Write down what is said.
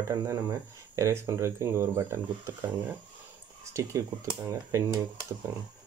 Button தான் நம்ம erase பண்ணுறதுக்கு இங்கே ஒரு பட்டன் கொடுத்துருக்காங்க, ஸ்டிக்கு கொடுத்துருக்காங்க, பென்னு கொடுத்துருக்காங்க.